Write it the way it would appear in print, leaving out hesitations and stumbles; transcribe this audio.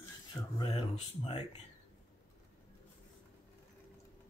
It's a rattlesnake.